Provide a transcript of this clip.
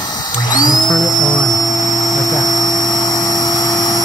and turn it on like that.